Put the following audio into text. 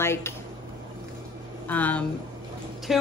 Like 2